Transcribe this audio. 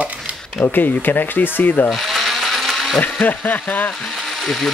Okay, you can actually see the if you